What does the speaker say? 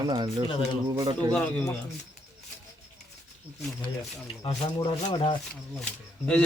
না। আসাম উড়ালাম এটা। এই যে।